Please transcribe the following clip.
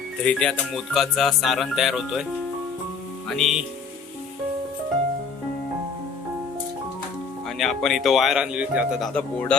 तर इथे आता मोदकाचा सारण तयार होतोय आणि आपण इथं वायर आणलेली होती. आता दादा बोर्डा.